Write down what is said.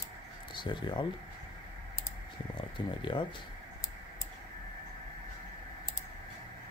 Serial. Și vă arăt imediat.